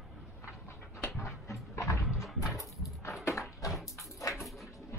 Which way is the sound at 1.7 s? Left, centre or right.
Left.